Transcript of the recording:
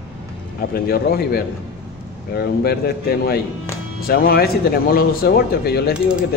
Aprendió rojo y verde, pero un verde tenue ahí. O sea, vamos a ver si tenemos los 12 voltios, que yo les digo que